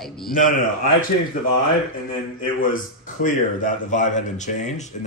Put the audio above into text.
No. I changed the vibe, and then it was clear that the vibe had been changed, and